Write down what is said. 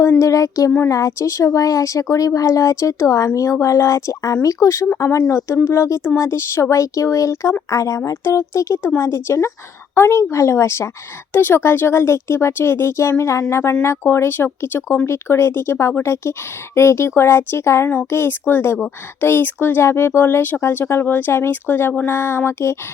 বন্ধুরা, কেমন আছো সবাই? আশা করি ভালো আছো। তো আমিও ভালো আছি। আমি কুসুম, আমার নতুন ব্লগে তোমাদের সবাইকে welcome, আর আমার তরফ থেকে তোমাদের জন্য অনেক ভালোবাসা। তো সকাল সকাল দেখতেই পাচ্ছ এদিকে আমি রান্না বান্না করে সব কিছু কমপ্লিট করে এদিকে বাবুটাকে রেডি করাচ্ছি, কারণ ওকে স্কুল দেব। তো স্কুল যাবে বলে সকাল সকাল বলছে আমি স্কুল যাব না, আমাকে।